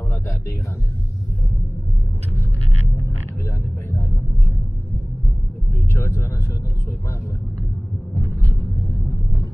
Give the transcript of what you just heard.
เวลาแดดดีขนาดนี้ จักรยานนี่ไปให้ได้ครับ เดี๋ยวไปดู church แล้วนะ church นั้นสวยมากเลย